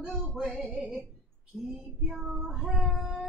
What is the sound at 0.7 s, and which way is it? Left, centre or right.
Music, right.